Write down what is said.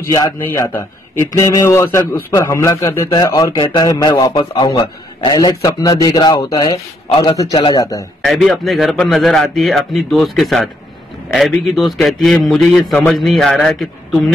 याद नहीं आता। इतने में वो शख्स उस पर हमला कर देता है और कहता है मैं वापस आऊंगा। एलेक्स सपना देख रहा होता है और वहां से चला जाता है। एबी अपने घर पर नजर आती है अपनी दोस्त के साथ। एबी की दोस्त कहती है मुझे ये समझ नहीं आ रहा है कि तुमने।